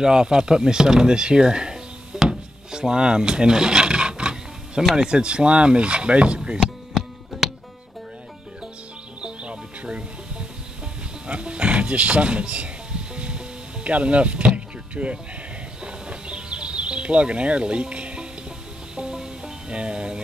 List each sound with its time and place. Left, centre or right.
0.0 s speech: centre
2.1 s wood: centre
2.8 s a sound: centre
4.9 s speech: right
6.9 s music: centre
9.2 s music: right
11.2 s a sound: right
13.8 s speech: right
15.8 s music: right